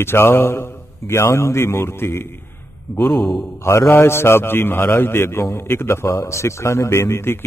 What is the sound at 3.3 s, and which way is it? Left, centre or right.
A man's voice, left.